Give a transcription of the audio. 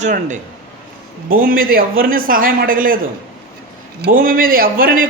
చూడండి, భూమి మీద ఎవరిని సహాయం అడగలేదు, భూమి మీద ఎవరిని.